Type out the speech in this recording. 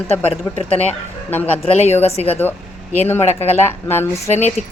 ಅಂತ ಬರೆದ್ಬಿಟ್ಟಿರ್ತಾನೆ. ನಮ್ಗೆ ಅದರಲ್ಲೇ ಯೋಗ ಸಿಗೋದು, ಏನು ಮಾಡೋಕ್ಕಾಗಲ್ಲ. ನಾನು ಮುಸ್ರೆನೇ.